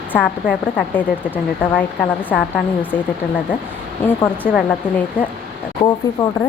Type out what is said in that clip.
Chart paper cut ചെയ്തെടുത്തിട്ടുണ്ട് കേട്ടോ. White colour ചാർട്ടാണ് use ചെയ്തിട്ടുള്ളത്. ഇനി കുറച്ച് വെള്ളത്തിലേക്ക് കോഫി പൗഡർ.